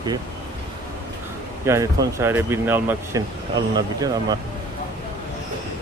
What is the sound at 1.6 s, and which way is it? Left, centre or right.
Speech, centre.